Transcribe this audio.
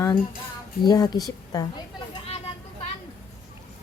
이해하기 쉽다.